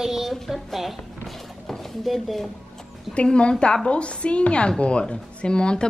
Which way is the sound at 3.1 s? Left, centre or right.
Left.